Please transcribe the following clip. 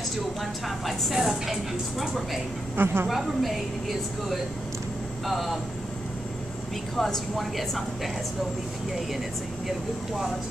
Do a one-time like setup and use Rubbermaid. Rubbermaid is good because you want to get something that has no BPA in it, so you can get a good quality.